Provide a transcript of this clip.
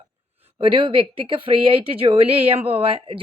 ഒരു വ്യക്തിക്ക് ഫ്രീ ആയിട്ട് ജോലി ചെയ്യാൻ പോവാൻ.